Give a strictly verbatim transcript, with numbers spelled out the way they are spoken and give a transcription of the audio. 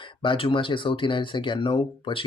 બાજુમાં છે સૌથી નાની સંખ્યા નવ, પછી.